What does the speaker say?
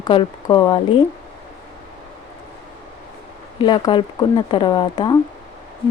కలుపుకోవాలి. ఇలా కలుపుకున్న తర్వాత.